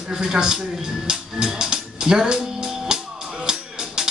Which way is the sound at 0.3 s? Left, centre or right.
Centre.